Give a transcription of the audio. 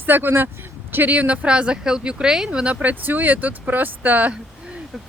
Так вона чарівна фраза "Help Ukraine", вона працює тут просто.